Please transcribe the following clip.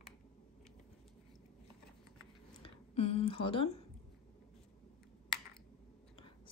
Hold on.